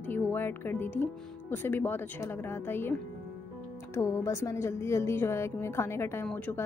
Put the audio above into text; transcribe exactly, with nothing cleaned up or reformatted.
थी वो ऐड कर दी थी, उससे भी बहुत अच्छा लग रहा था ये। तो बस मैंने जल्दी जल्दी जो है, क्योंकि खाने का टाइम हो चुका।